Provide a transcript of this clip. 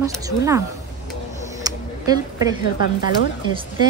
Más chula. El precio del pantalón es de